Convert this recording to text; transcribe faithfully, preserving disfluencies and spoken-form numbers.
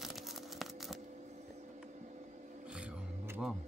خب بابا.